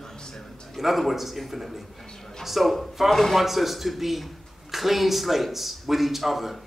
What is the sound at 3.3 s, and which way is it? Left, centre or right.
A man's voice, centre.